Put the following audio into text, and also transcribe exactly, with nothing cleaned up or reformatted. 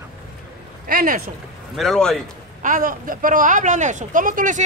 Eh, Nelson. Míralo ahí. Ah, do- pero habla, Nelson. ¿Cómo tú le hiciste?